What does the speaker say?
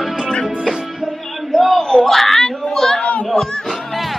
Honey, I know, I know, I know.